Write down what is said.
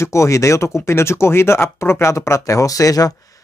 De corrida. E eu tô com um pneu de corrida apropriado para terra, ou seja,